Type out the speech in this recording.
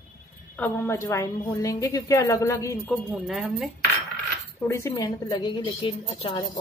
अब हम अजवाइन भून लेंगे, क्योंकि अलग अलग ही इनको भूनना है हमने। थोड़ी सी मेहनत लगेगी लेकिन अचार है।